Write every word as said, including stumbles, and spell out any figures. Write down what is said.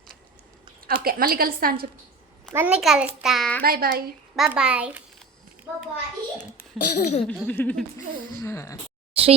Okay, మళ్ళీ కలుస్తా అని చెప్పు. మళ్ళీ కలుస్తా. Bye bye. Bye bye. Shri.